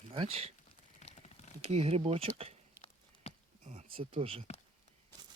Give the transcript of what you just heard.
Бач, який грибочок. О, це теж.